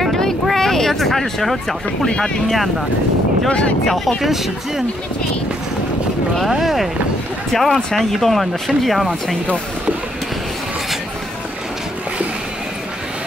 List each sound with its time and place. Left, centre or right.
0.0 s vehicle: centre
2.0 s speech: centre
3.8 s speech: centre
6.6 s speech: centre